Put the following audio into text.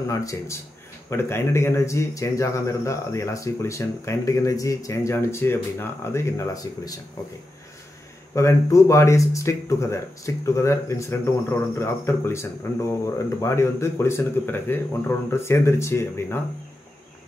Not change. But kinetic energy change ஆகாமல் இருந்தால் அது elastic collision. Kinetic energy change ஆனிச்சு அப்படின்னா அது inelastic collision. Okay, இப்போ when two bodies stick together, stick together means ரெண்டு ஒன்றோடு ஒன்று ஆஃப்டர் கொலிஷன், ரெண்டு பாடி வந்து கொலிஷனுக்கு பிறகு ஒன்றோடு ஒன்று சேர்ந்துருச்சு அப்படின்னா.